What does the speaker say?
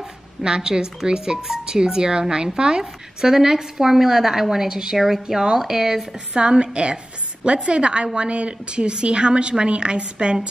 Matches 362095. So the next formula that I wanted to share with y'all is SUMIFS. Let's say that I wanted to see how much money I spent